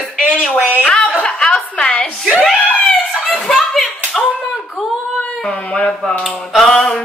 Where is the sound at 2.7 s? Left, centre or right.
Left.